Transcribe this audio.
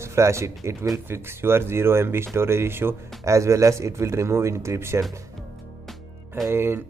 Flash it. It will fix your 0 MB storage issue as well as it will remove encryption. And